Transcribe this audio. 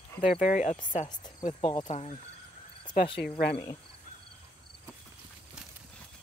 They're very obsessed with ball time, especially Remy.